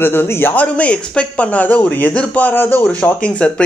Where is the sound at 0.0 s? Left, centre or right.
Left.